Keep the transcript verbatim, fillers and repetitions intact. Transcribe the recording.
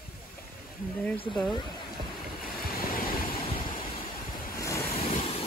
And there's the boat.